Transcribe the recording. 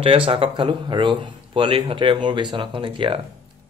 হাতেৰে চাহকাপ খালোঁ আৰু পোৱালিৰ হাতেৰে মোৰ বিচনাখন এতিয়া।